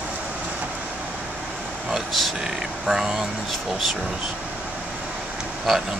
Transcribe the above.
Let's see, bronze, full service, platinum.